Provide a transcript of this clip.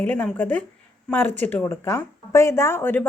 നമുക്കത് മറിച്ചിട്ട് കൊടുക്കാം. അപ്പോൾ ഇതാ ഒരു